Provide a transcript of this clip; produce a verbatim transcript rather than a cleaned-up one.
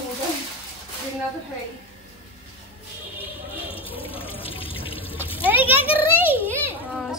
गिरना तो है ही। अरे क्या कर रही है? हाँ।